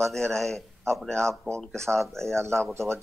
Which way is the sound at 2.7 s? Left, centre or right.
Right.